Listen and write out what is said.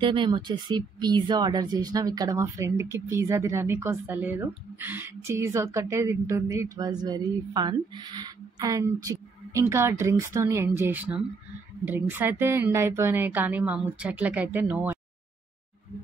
అయితే మేము వచ్చేసి పిజ్జా ఆర్డర్ చేసినాం. ఇక్కడ మా ఫ్రెండ్కి పిజ్జా తినడానికి వస్తలేదు, చీజ్ ఒక్కటే తింటుంది. It was very fun. And ఇంకా డ్రింక్స్తోని ఎండ్ చేసినాం. డ్రింక్స్ అయితే ఎండ్ అయిపోయినాయి, కానీ మా ముచ్చట్లకైతే నో.